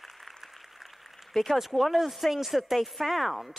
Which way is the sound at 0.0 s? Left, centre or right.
Centre.